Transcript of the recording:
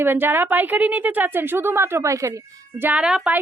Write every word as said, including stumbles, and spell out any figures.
দিবেন। যারা পাইকারি নিতে চাচ্ছেন, শুধুমাত্র পাইকারি, যারা পাই।